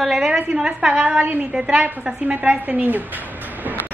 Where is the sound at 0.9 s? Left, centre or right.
Right.